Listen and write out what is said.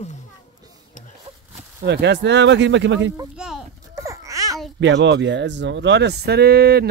کس نه، مکنی، مکنی، مکنی. بیا بابا، بیا عزیزم. راه سر.